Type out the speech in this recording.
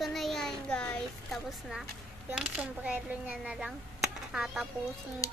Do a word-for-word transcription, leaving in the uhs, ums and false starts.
Ito na yan guys. Tapos na. Yung sombrero niya na lang. Tatapusin.